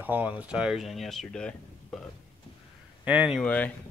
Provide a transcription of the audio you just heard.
Hauling those tires in yesterday, but anyway,